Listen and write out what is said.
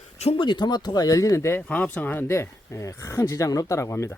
충분히 토마토가 열리는데 광합성 하는데 큰 지장은 없다라고 합니다.